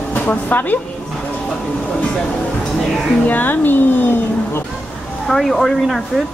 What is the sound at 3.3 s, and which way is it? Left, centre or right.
Speech, left.